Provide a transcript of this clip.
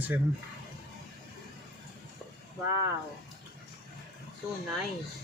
से हम। Wow, so nice.